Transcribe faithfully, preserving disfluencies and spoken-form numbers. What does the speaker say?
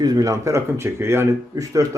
yüz miliamper akım çekiyor. Yani üç dört.